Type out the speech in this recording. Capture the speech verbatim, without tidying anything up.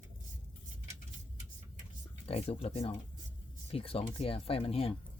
ไก่สุกแล้วพี่น้อง พริกสองเทียไฟมันแห้ง